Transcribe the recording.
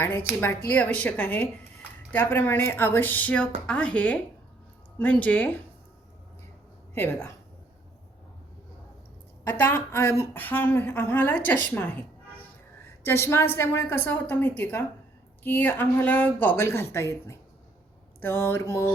पाण्याची बाटली आवश्यक आहे. त्याप्रमाणे आवश्यक आहे म्हणजे हे बघा, आता हा आम्हाला चष्मा आहे. चष्मा असल्यामुळे कसं होतं माहिती आहे का, की आम्हाला गॉगल घालता येत नाही. तर मग.